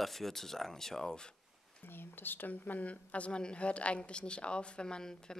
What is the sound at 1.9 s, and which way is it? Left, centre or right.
A woman's voice, left.